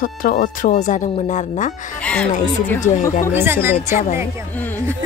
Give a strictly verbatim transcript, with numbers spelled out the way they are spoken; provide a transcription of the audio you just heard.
सथ्र' अथ्र' जादोंमोन आरोना। आंना एसे भिडिअ हेगारनाया एसे लेट जाबाय।